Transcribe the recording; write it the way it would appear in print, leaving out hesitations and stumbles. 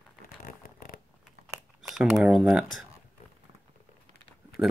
Somewhere on that